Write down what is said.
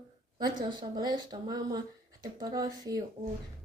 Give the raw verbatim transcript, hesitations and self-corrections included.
Це особисто мама парафії у.